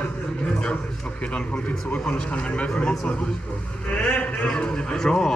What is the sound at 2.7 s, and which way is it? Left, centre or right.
Speech, centre.